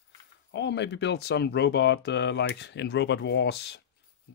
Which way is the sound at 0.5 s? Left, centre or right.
Left.